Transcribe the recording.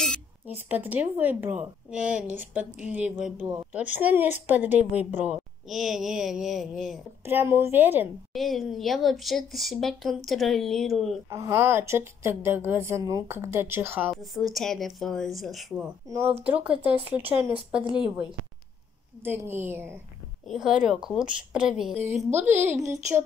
Не с подливой, бро? Не, не с подливой, бро. Точно не с подливой, бро? Не. Прям уверен? Уверен, я вообще-то себя контролирую. Ага, а что ты тогда газанул, когда чихал? Это случайно произошло. Ну а вдруг это случайно с подливой? Да не. Игорек, лучше проверь. Не буду я ничего.